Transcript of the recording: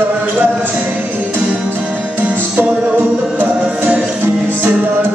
Spoil the perfect view.